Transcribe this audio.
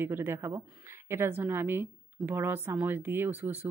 করে দেখাবো। এটার জন্য আমি বড় চামচ দিয়ে উঁচু উঁচু।